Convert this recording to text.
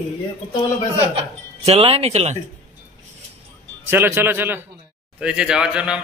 ये कुत्ता वाला पैसा है। चलना है नहीं चलना है? চলো চলো চলো। তো এই যে যাওয়ার জন্য।